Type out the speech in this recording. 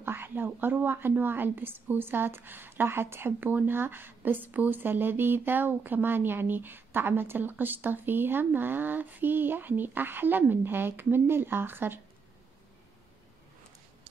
أحلى وأروع أنواع البسبوسات، راح تحبونها. بسبوسة لذيذة وكمان يعني طعمة القشطة فيها ما في يعني أحلى من هيك من الآخر.